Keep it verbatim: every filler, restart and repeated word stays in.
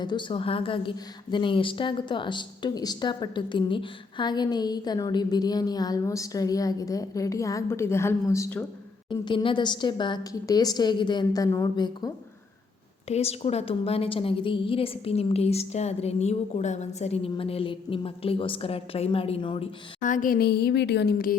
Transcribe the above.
So ಹಾಗಾಗಿ ಅದನ್ನು ಎಷ್ಟಾಗುತ್ತೋ ಅಷ್ಟು ಇಷ್ಟಪಟ್ಟು ತಿನ್ನಿ. ಹಾಗೆಯೇ ಈಗ ನೋಡಿ, ಬಿರಿಯಾನಿ ಆಲ್ಮೋಸ್ಟ್ ರೆಡಿಯಾಗಿದೆ, ರೆಡಿ ಆಗಿಬಿಟ್ಟಿದೆ ಆಲ್ಮೋಸ್ಟು. ಇನ್ನು ತಿನ್ನೋದಷ್ಟೇ ಬಾಕಿ. ಟೇಸ್ಟ್ ಹೇಗಿದೆ ಅಂತ ನೋಡಬೇಕು. ಟೇಸ್ಟ್ ಕೂಡ ತುಂಬಾ ಚೆನ್ನಾಗಿದೆ. ಈ ರೆಸಿಪಿ ನಿಮಗೆ ಇಷ್ಟ ಆದರೆ ನೀವು ಕೂಡ ಒಂದ್ಸರಿ ನಿಮ್ಮ ಮನೆಯಲ್ಲಿ ನಿಮ್ಮ ಮಕ್ಕಳಿಗೋಸ್ಕರ ಟ್ರೈ ಮಾಡಿ ನೋಡಿ. ಹಾಗೆಯೇ ಈ ವಿಡಿಯೋ ನಿಮಗೆ.